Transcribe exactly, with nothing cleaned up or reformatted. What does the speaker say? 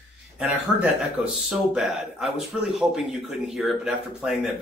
And I heard that echo so bad. I was really hoping you couldn't hear it, but after playing that